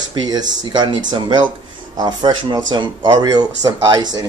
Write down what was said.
Recipe is you're gonna need some milk, fresh milk, some Oreo, some ice, and